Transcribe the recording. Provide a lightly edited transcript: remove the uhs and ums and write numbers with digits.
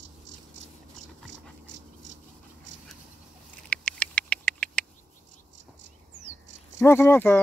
Martha, Martha.